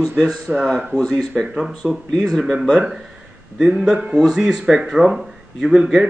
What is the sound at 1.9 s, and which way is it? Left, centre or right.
Speech, centre.